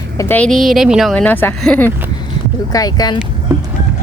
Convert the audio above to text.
ก็ใจดีได้พี่น้องกันเนาะซะ อยู่ใกล้กัน